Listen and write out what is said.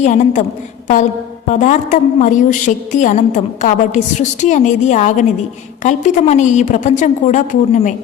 అనంతం, పదార్థం మరియు శక్తి అనంతం. కాబట్టి సృష్టి అనేది ఆగనిది. కల్పితమనే ఈ ప్రపంచం కూడా పూర్ణమే.